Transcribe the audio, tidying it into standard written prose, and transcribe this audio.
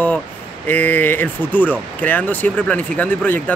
el futuro, creando siempre, planificando y proyectando.